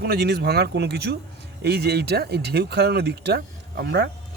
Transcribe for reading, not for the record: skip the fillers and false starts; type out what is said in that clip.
কোনো জিনিস ভাঙার কোনো কিছু, এই যে এইটা, এই ঢেউ খেলানো দিকটা আমরা।